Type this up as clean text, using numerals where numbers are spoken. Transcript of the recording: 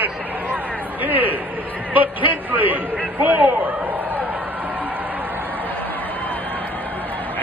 Is McKendry Ford.